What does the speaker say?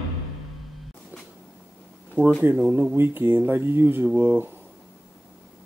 Working on the weekend like usual.